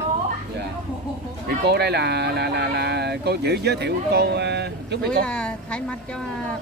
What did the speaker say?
Dạ. Thì cô đây là cô giới thiệu cô chút đi cô. Tôi là thay mặt cho.